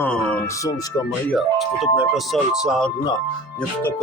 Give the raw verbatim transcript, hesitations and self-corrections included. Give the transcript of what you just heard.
Солнышко моя, подобная красавица одна. Нет.